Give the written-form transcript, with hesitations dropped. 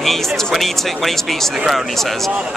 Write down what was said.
When he speaks to the crowd and he says,